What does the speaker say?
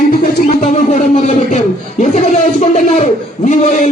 ఇంటికి వచ్చి మన తవ్వుకోవడం మొదలు పెట్టారు, ఇసుక దోచుకుంటున్నారు. వివోఎల్.